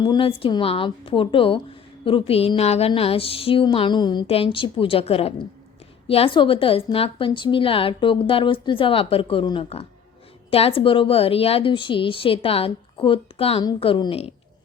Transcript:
लांबूनच किंवा फोटो रूपी नागांना शिव मानून त्यांची पूजा करावी. यासोबतच नागपंचमीला टोकदार वस्तूचा वापर करू नका. त्याचबरोबर या दिवशी शेतात खोदकाम करू नये.